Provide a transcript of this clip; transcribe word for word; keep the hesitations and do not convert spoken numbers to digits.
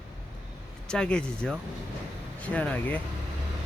짜게지죠. 희한하게.